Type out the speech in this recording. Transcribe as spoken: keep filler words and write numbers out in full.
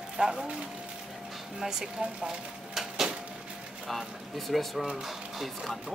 得咯，唔係食湯飽。 Um, this restaurant is Canton.